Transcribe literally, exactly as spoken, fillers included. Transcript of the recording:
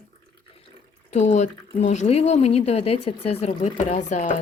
То, можливо, мені доведеться це зробити раза.